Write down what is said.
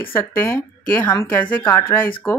देख सकते हैं कि हम कैसे काट रहे हैं इसको।